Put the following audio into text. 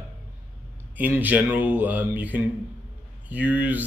In general, you can use